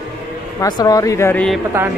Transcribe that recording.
Mas Rory dari Petani.